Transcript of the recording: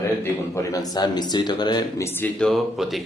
দ্বিগুণ পরিমাণ চা মিশ্রিত করে মিশ্রিত প্রতি।